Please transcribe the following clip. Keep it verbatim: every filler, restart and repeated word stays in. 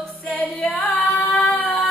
Seigneur.